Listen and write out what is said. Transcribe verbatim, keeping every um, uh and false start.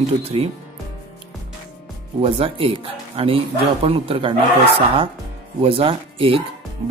Into three वजा एक आणि जेव्हा आपण उत्तर काढणार तेव्हा सहा वजा एक.